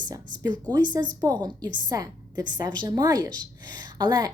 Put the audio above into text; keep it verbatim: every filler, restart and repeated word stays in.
Спілкуйся з Богом і все, ти все вже маєш. Але